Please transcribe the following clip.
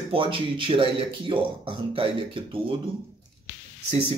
Você pode tirar ele aqui, ó, arrancar ele aqui todo. Se esse